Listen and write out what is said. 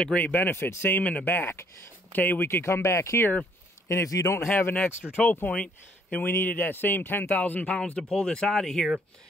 A great benefit. Same in the back. Okay, we could come back here, and if you don't have an extra tow point and we needed that same 10,000 pounds to pull this out of here,